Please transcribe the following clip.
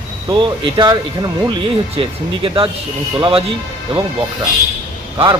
তো এটার এখানে মূল ইয়েই হচ্ছে সিন্ডিকেটরাজ এবং তোলাবাজি এবং বখরা। কার।